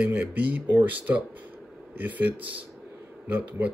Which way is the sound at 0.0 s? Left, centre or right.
Right.